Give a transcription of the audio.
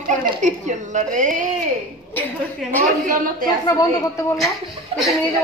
চোখটা বন্ধ করতে বললাম তো তুমি নিজে।